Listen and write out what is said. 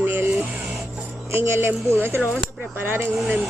En el embudo. Este lo vamos a preparar en un embudo.